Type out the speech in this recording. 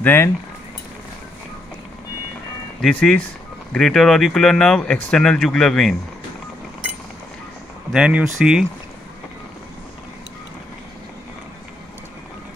Then this is greater auricular nerve, external jugular vein. Then you see